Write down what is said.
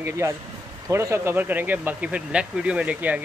जी आज थोड़ा सा कवर करेंगे, बाकी फिर नेक्स्ट वीडियो में लेके आएंगे।